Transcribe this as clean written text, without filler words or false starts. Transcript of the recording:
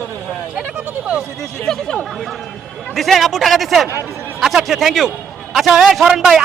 এটা কত দিব? দিছেন আপু, টাকা দিছেন? আচ্ছা, thank you. আচ্ছা, এই সরেন ভাই।